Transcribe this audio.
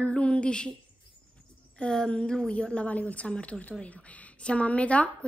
L'11 luglio la Vale col Summer Tortoreto. Siamo a metà.